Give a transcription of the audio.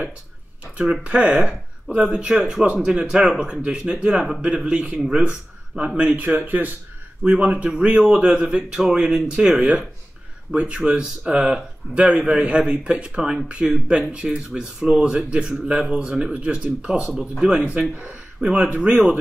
To repair, although the church wasn't in a terrible condition, it did have a bit of leaking roof, like many churches. We wanted to reorder the Victorian interior, which was very, very heavy pitch pine pew benches with floors at different levels, and it was just impossible to do anything. We wanted to reorder